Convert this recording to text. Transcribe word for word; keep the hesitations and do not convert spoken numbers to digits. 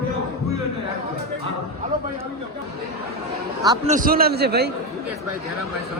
આપનું શું નામ છે ભાઈ? મુકેશભાઈ જયરામભાઈ.